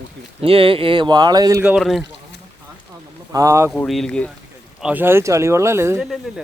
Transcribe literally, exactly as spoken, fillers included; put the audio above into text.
ഇനി വാള ഏതിൽക്കാ പറഞ്ഞ്? ആ കുഴിയിലേക്ക്. പക്ഷെ അത് ചളിവെള്ളല്ലേ ഇത്?